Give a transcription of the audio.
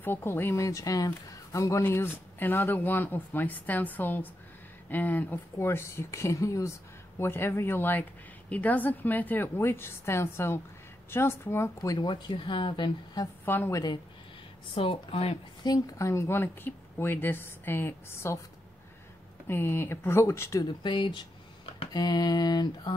Focal image, and I'm going to use another one of my stencils, and of course you can use whatever you like. It doesn't matter which stencil, just work with what you have and have fun with it. So I think I'm going to keep with this soft approach to the page, and